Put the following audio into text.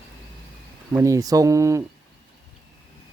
มื้อนี้ส่ง